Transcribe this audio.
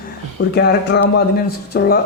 ഒരു ക്യാരക്ടറാകുമ്പോൾ അതിനനുസരിച്ചുള്ള.